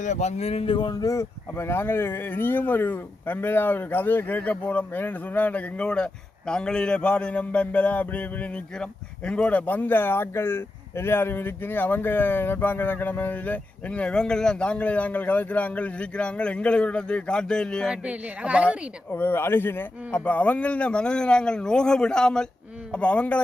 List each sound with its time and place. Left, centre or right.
0.7 s a man's voice: left
0.9 s speech: left; by 17.9 s centre
17.9 s a woman's voice: centre
19.1 s a man's voice: left